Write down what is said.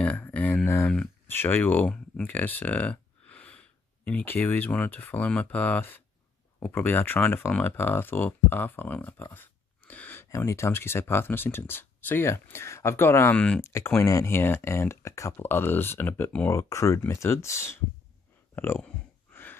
And show you all in case any Kiwis wanted to follow my path, or probably are trying to follow my path, or are following my path. How many times can you say path in a sentence? So yeah, I've got a queen ant here and a couple others in a bit more crude methods. Hello.